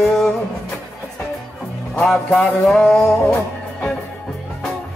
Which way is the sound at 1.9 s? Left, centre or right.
Centre.